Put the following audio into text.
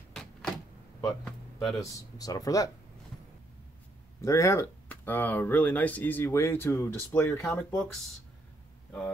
But that is set up for that. There you have it. Really nice, easy way to display your comic books.